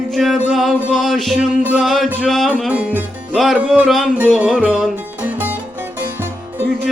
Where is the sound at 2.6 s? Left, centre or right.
Centre.